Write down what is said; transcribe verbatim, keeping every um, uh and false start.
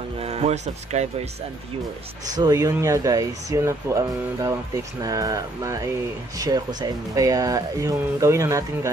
uh, more subscribers and viewers. So yun nga guys, yun na po ang dalawang tips na ma-share ko sa inyo. Kaya yung gawin na natin guys.